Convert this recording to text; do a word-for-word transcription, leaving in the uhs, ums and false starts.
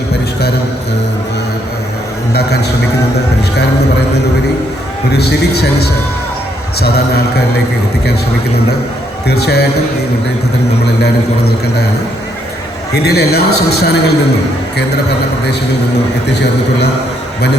പരിഷ്കാരം ആ, ആ, ഉണ്ടാക്കാൻ ശ്രമിക്കുന്നുണ്ട്. പരിഷ്കാരം എന്ന് പറയുന്നതിലുപരി ഒരു സിവിക് സെൻസ് സാധാരണ ആൾക്കാരിലേക്ക് എത്തിക്കാൻ ശ്രമിക്കുന്നുണ്ട്. തീർച്ചയായിട്ടും ഈ മുന്നേറ്റത്തിൽ നമ്മളെല്ലാവരും കൂടെ നിൽക്കേണ്ടതാണ്. ഇന്ത്യയിലെ എല്ലാ സംസ്ഥാനങ്ങളിൽ നിന്നും കേന്ദ്രഭരണ പ്രദേശങ്ങളിൽ നിന്നും എത്തിച്ചേർന്നിട്ടുള്ള വനിതാ.